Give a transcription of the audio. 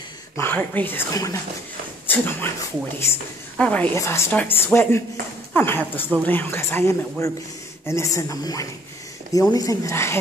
My heart rate is going up to the 140s. All right, if I start sweating, I'm gonna have to slow down because I am at work and it's in the morning. The only thing that I have